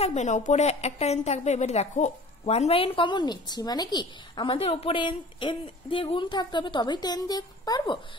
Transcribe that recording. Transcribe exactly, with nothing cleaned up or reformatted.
থাকবে না, ওপরে একটা এন থাকবে। এবারে দেখো, one by N common নিচ্ছি মানে কি আমাদের ওপরে এন এন দিয়ে গুণ থাকতে হবে, তবেই তো এন দিয়ে পারবো।